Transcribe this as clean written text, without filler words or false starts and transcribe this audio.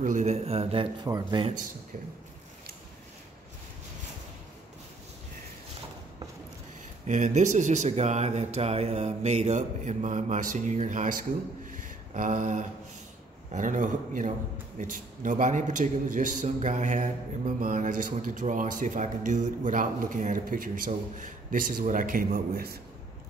Really that far advanced. Okay. And this is just a guy that I made up in my senior year in high school. I don't know, you know, it's nobody in particular, just some guy I had in my mind. I just went to draw and see if I can do it without looking at a picture. So this is what I came up with.